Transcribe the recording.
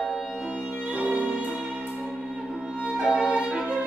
(no speech)